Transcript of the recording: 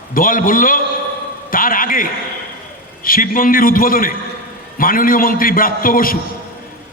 দল বলল, তার আগে শিব মন্দির উদ্বোধনে মাননীয় মন্ত্রী ব্রাত্য বসু।